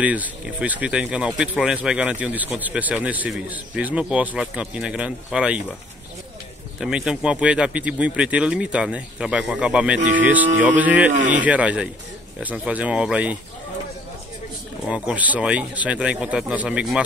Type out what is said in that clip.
Quem for inscrito aí no canal Pedro Florêncio vai garantir um desconto especial nesse serviço. Prisma Poço, lá de Campina Grande, Paraíba. Também estamos com o apoio da Pitbull Empreiteira Limitada, né? Trabalha com acabamento de gesso e obras em gerais aí. Pensando em fazer uma obra aí, uma construção aí, é só entrar em contato com nosso amigo.